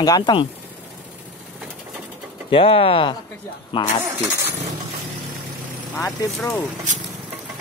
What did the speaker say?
Ganteng. Ya, mati. Mati, bro.